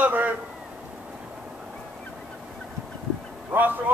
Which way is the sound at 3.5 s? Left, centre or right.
Right.